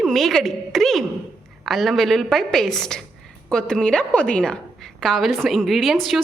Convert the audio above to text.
మీగడి cream, అల్లం వెల్లుల్లిపాయ paste, కొత్తిమీర, పుదీనా. కావలసిన ఇంగ్రీడియంట్స్.